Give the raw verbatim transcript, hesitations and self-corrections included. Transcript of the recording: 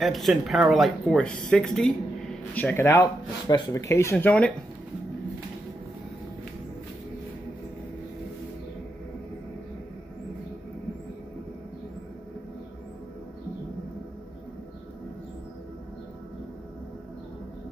Epson PowerLite four sixty. Check it out, the specifications on it.